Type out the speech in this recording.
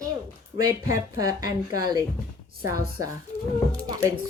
Red pepper and garlic salsa เป็น